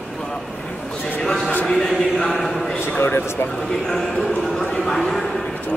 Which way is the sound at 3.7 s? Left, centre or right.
Centre.